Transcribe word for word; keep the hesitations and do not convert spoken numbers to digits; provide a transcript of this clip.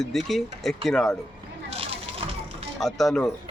ప్రసిద్ధికి ఎక్కినాడు. అతను.